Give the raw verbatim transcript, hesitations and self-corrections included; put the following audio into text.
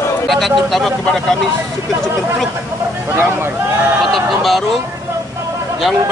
Masyarakat, terutama kepada kami supir-supir truk yang Kota Pekanbaru yang.